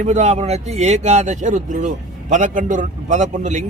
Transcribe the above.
ఎనిమిదో ఆవరణ వచ్చి ఏకాదశ రుద్రుడు, 11 లింగ.